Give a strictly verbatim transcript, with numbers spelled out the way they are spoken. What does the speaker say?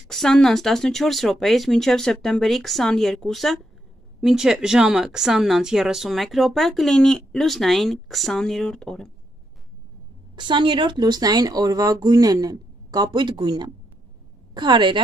քսան անց տասնչորս րոպեից մինչև սեպտեմբերի քսաներկուսը, մինչև ժամը քսան անց երեսունմեկ րոպե կլինի լուսնային քսաներորդ օրը։ քսաներորդ լուսնային օրվա գույներն են՝ կապույտ գույնը։ Քարերը։